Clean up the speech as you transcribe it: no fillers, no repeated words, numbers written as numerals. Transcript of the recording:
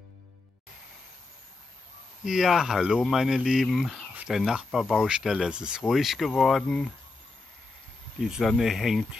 Ja, hallo meine Lieben, auf der Nachbarbaustelle ist es ruhig geworden. Die Sonne hängt